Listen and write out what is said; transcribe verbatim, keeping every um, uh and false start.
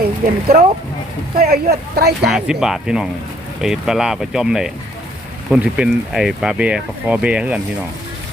เวียนกรบเคยเอายวดไตรใจ ห้าสิบบาทพี่น้อง ไปเฮ็ดปลาร้าปลาจ้อมได้ คนที่เป็นไอ้ปลาเบียปลาคอเบียคือกันพี่น้อง